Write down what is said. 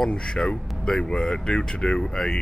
One show. They were due to do a